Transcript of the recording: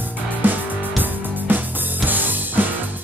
(no speech)